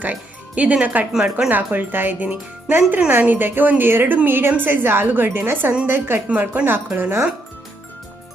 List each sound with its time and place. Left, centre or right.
0.0 s speech: right
1.1 s speech: centre
1.5 s a woman's voice: right
6.2 s a woman's voice: right